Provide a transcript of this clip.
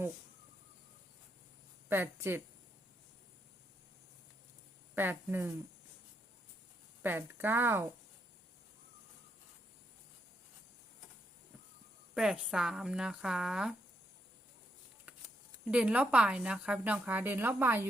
6 87 81 89 83 นะคะ เด่นรอบบ่ายนะคะพี่น้องคะเด่นรอบบ่าย